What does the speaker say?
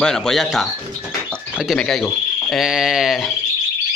Bueno, pues ya está. Ay, que me caigo.